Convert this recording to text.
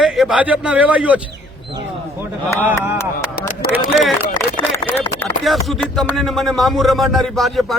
એ ભાજપના વેવાઈઓ છે. એટલે એ અત્યાર સુધી તમને ને મને મામુ રમાડનારી ભાજપ.